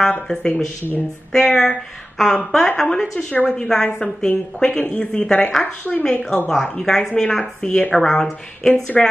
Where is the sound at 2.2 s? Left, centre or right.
Centre.